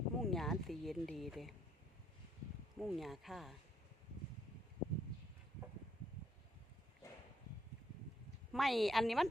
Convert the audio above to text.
มุงหญ้าสิเย็นดีเด้ มุงหญ้าคา ไม้อันนี้มัน